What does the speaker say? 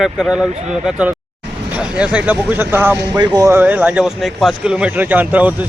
करायला विसरू नका. चला, या साईडला बघू शकता, हा मुंबई गोवा आहे. लांजापासून एक 5 किलोमीटरच्या अंतरावरती.